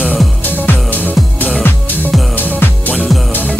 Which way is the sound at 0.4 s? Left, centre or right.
Left.